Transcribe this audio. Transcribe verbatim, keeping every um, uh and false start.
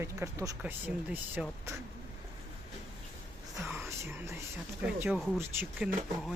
Картошка сімдесят. Так, сімдесят п'ять, огурчики непогані.